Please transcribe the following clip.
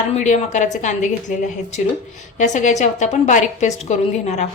Medium आकाराचे कांदे घेतलेले आहेत चिरून. या सगळ्याची आता आपण बारीक पेस्ट करून घेणार आहोत.